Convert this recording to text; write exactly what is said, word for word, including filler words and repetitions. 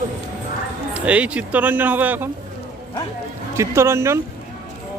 এই চিত্তরঞ্জন হবে এখন, চিত্তরঞ্জন।